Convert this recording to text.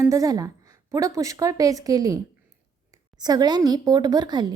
झाला. पुढं पुष्कळ पेज केली. सगळ्यांनी पोटभर खाल्ली.